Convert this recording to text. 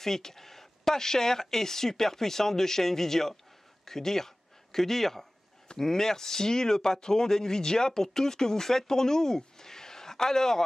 Pas chère et super puissante de chez Nvidia. Que dire? Que dire? Merci le patron d'Nvidia pour tout ce que vous faites pour nous. Alors,